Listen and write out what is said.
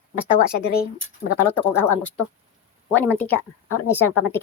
Basta wa siya diri, magapaluto og aho ang gusto. Wa ni mantika. Aw ni siyang pamantika.